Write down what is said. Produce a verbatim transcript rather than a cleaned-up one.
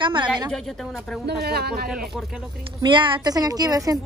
Cámara, mira. Yo, yo tengo una pregunta. No, ¿por, por, qué, por qué los gringos? Mira, estás aquí, ves.